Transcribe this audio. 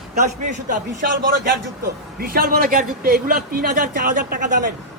কাশ্মীরি সুতা, বিশাল বড় ঘেরযুক্ত, বিশাল বড় ঘেরযুক্ত। এগুলা 3000 4000 টাকা দামের।